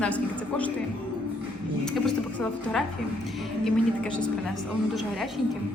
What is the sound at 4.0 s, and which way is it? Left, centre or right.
A woman's voice, centre.